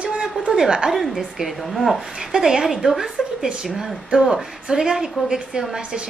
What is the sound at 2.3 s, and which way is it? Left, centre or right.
A woman's voice, centre.